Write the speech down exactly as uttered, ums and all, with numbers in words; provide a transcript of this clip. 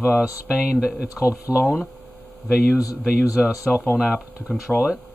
uh, Spain. It's called Flown. They use they use a cell phone app to control it.